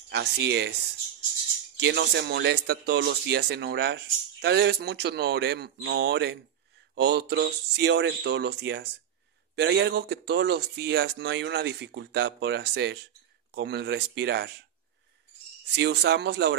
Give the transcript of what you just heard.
Así es. ¿Quién no se molesta todos los días en orar? Tal vez muchos no oren, otros sí oren todos los días. Pero hay algo que todos los días no hay una dificultad por hacer, como el respirar. Si usamos la oración